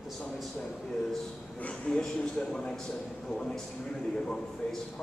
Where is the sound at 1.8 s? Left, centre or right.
Centre.